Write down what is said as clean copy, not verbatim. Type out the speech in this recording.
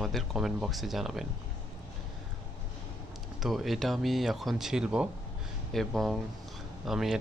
আমাদের কমেন্ট বক্সে জানাবেন। তো এটা আমি এখন ছিলব এবং আমি।